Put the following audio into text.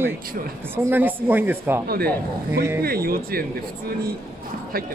そんなにすごいんですか。なので、保育園、幼稚園で普通に入って。